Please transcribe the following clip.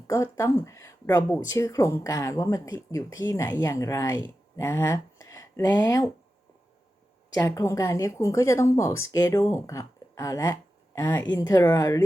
ก็ต้องระบุชื่อโครงการว่ามันอยู่ที่ไหนอย่างไรนะคะ แล้ว จากโครงการนี้คุณก็จะต้องบอก schedule ของเขาเอาละ itinerary.